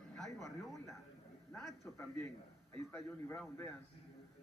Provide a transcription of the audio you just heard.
Jairo Arreola, Nacho también. Ahí está Johnny Brown, vean.